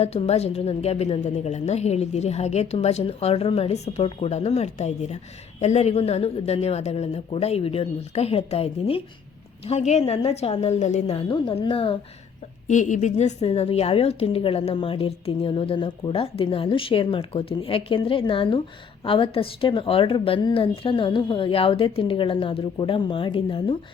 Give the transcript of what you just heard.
ತುಂಬ ಜನರು ನನಗೆ ಅಭಿನಂದನೆಗಳನ್ನು ಹೇಳಿದ್ದೀರಿ. ಹಾಗೆ ತುಂಬ ಜನ ಆರ್ಡರ್ ಮಾಡಿ ಸಪೋರ್ಟ್ ಕೂಡ ಮಾಡ್ತಾ ಇದ್ದೀರಾ. ಎಲ್ಲರಿಗೂ ನಾನು ಧನ್ಯವಾದಗಳನ್ನು ಕೂಡ ಈ ವಿಡಿಯೋದ ಮೂಲಕ ಹೇಳ್ತಾ ಇದ್ದೀನಿ. ಹಾಗೆ ನನ್ನ ಚಾನಲ್ನಲ್ಲಿ ನಾನು ನನ್ನ ಈ ಬಿಸ್ನೆಸ್ನಲ್ಲಿ ನಾನು ಯಾವ್ಯಾವ ತಿಂಡಿಗಳನ್ನು ಮಾಡಿರ್ತೀನಿ ಅನ್ನೋದನ್ನು ಕೂಡ ದಿನಾಲೂ ಶೇರ್ ಮಾಡ್ಕೋತೀನಿ. ಯಾಕೆಂದರೆ ನಾನು ಆವತ್ತಷ್ಟೇ ಆರ್ಡ್ರ್ ಬಂದ ನಂತರ ನಾನು ಯಾವುದೇ ತಿಂಡಿಗಳನ್ನಾದರೂ ಕೂಡ ಮಾಡಿ ನಾನು.